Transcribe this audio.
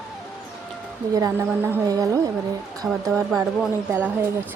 এদিকে রান্নাবান্না হয়ে গেল, এবারে খাবার দাবার বাড়বো, অনেক বেলা হয়ে গেছে।